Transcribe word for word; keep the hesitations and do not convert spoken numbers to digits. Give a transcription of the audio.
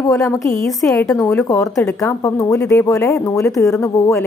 ഇതുപോലെ നമുക്ക് ഈസി ആയിട്ട് നൂല് കോർത്തെടുക്കാം. അപ്പം നൂല് ഇതേപോലെ നൂല് തീർന്നു പോകുമോ.